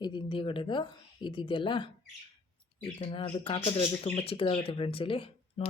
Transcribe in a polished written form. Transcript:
ಇದು ಹಿಂದೆಗಡೆದು ಇದಿದೆಯಲ್ಲ, ಇದನ್ನು ಅದಕ್ಕೆ ಹಾಕಿದ್ರೆ ಅದು ತುಂಬ ಚಿಕ್ಕದಾಗುತ್ತೆ ಫ್ರೆಂಡ್ಸ್. ಇಲ್ಲಿ.